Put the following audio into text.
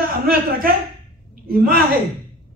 A nuestra ¿qué? Imagen.